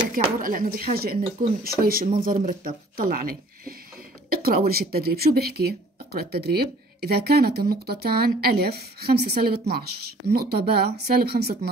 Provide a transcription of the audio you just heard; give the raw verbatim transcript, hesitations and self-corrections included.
لك على ورقة لأنه بحاجة إنه يكون شوي المنظر مرتب. طلع علي، اقرأ أول شيء التدريب شو بيحكي. اقرأ التدريب. إذا كانت النقطتان ألف خمسة سالب اثنعش، النقطة باء سالب خمسة.